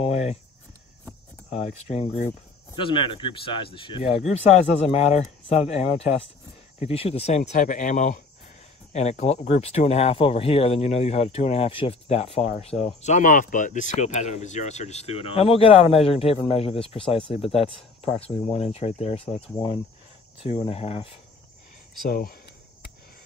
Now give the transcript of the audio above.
MOA extreme group. It doesn't matter the group size of the shift. Yeah, group size doesn't matter. It's not an ammo test. If you shoot the same type of ammo and it groups 2.5 over here, then you know you had a 2.5 shift that far. So I'm off, but this scope has it zero, so I just threw it on. And we'll get out a measuring tape and measure this precisely, but that's approximately 1 inch right there. So that's 1, 2.5. So